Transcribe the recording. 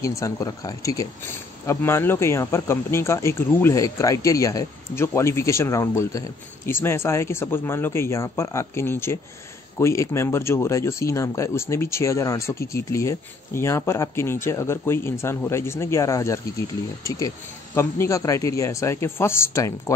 इंसान को रखा है, ठीक है। अब मान लो कि यहाँ पर कंपनी का एक रूल है, एक क्राइटेरिया है जो क्वालिफिकेशन राउंड बोलते हैं। इसमें ऐसा है कि सपोज मान लो कि यहाँ पर आपके नीचे कोई एक मेंबर जो हो रहा है जो सी नाम का है, उसने भी 6,800 की किट ली है। यहाँ पर आपके नीचे अगर कोई इंसान हो रहा है जिसने 11,000 की किट ली है, ठीक है। कंपनी का क्राइटेरिया ऐसा है कि फर्स्ट टाइम।